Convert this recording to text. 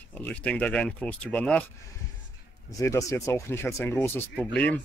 Also ich denke da gar nicht groß drüber nach. Ich sehe das jetzt auch nicht als ein großes Problem.